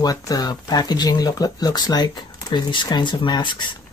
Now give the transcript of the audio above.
What the packaging looks like for these kinds of masks.